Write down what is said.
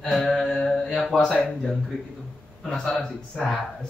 Ya kuasain jangkrik itu. Penasaran sih.